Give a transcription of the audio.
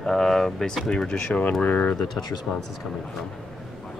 Basically, we're just showing where the touch response is coming from.